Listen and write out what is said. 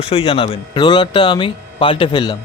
অবশ্যই জানাবেন। রোলারটা আমি পাল্টে ফেললাম।